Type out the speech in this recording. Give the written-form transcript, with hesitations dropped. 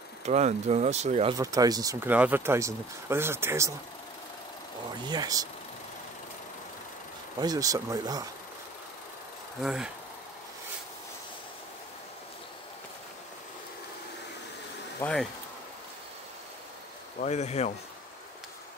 Brand, well, that's like advertising, some kind of advertising thing. Oh, there's a Tesla. Oh, yes. Why is it sitting like that? Why? Why the hell?